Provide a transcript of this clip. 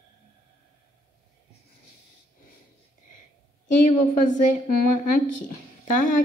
E vou fazer uma aqui, tá?